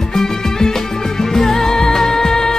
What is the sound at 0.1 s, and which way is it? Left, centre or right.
Music, centre.